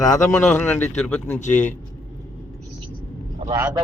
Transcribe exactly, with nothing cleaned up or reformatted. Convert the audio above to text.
రాధా మనోహర్ అండి, తిరుపతి నుంచి. రాధా.